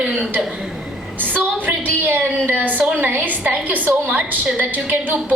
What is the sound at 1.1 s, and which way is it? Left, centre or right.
A woman's voice, right.